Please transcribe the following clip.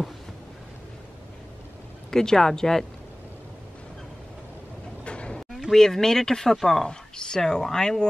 Good job, Jet. We have made it to football, so I will.